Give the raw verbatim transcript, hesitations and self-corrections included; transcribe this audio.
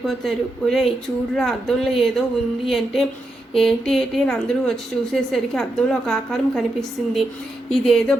పోతారు. ఒరేయ్ చూడురా, అద్దంలో ఏదో ఉంది అంటే ఏంటి ఏంటి అని అందరూ వచ్చి చూసేసరికి అద్దంలో ఒక ఆకారం కనిపిస్తుంది. ఇదేదో.